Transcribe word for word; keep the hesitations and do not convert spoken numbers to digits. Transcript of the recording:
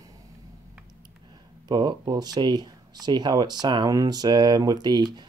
But we'll see see how it sounds um, with the